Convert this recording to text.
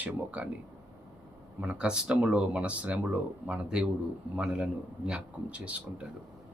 కానీ మన కష్టములో, మన శ్రమలో మన దేవుడు మనలను జ్ఞాపకం చేసుకుంటాడు.